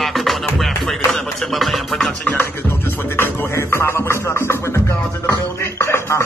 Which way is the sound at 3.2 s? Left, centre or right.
Left.